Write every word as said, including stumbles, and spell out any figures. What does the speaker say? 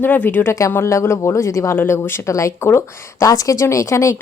বন্ধুরা, ভিডিওটা কেমন লাগলো বলো, যদি ভালো লাগলো সেটা লাইক করো। তো আজকের জন্য এখানে।